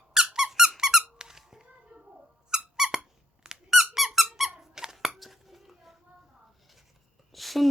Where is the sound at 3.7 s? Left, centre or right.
Centre.